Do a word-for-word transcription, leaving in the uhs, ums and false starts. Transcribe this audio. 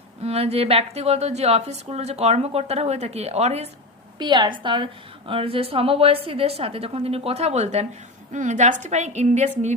যে ব্যক্তিগত যে অফিসগুলোর যে কর্মকর্তারা হয়ে থাকে, or his pears, তার যে সমবয়সীদের সাথে যখন তিনি কথা বলতেন, justifying India's need.